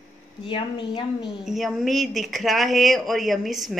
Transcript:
Yummy yummy yummy दिख रहा है और यम्मी।